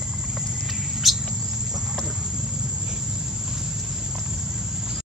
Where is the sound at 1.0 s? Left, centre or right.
Centre.